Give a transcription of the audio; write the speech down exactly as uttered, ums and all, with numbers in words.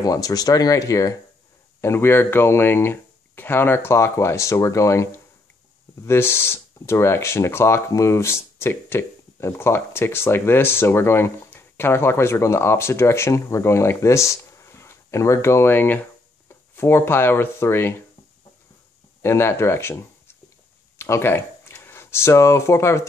one. So we're starting right here, and we are going counterclockwise. So we're going this direction. The clock moves, tick, tick, the clock ticks like this. So we're going counterclockwise, we're going the opposite direction. We're going like this, and we're going four pi over three in that direction. Okay, so four pi over